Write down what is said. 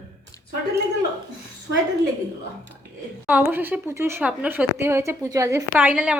Sweater লেগে গেল, sweater লেগে গেল। অবশেষে প্রচুর স্বপ্ন সত্যি হয়েছে। পুচু আজকে ফাইনালি।